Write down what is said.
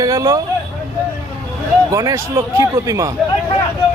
গেল গণেশ লক্ষ্মী প্রতিমা।